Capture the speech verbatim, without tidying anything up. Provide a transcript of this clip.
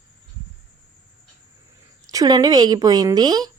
చూడండి, వేగిపోయింది.